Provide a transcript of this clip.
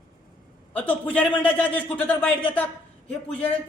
तो पुजारी मंडळाचे आदेश कुठं तर बाहेर देतात. हे पुजारी.